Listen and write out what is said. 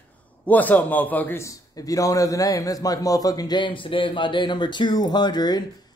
What's up, motherfuckers? If you don't know the name, it's Mike motherfucking James. Today is my day number 200.